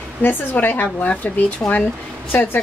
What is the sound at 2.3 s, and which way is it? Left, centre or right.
Speech, left.